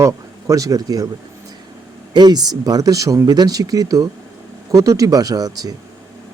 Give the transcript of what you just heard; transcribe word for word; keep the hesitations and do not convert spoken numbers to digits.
খরিষ্কার কী হবে? এইচ, ভারতের সংবিধান স্বীকৃত কতটি ভাষা আছে?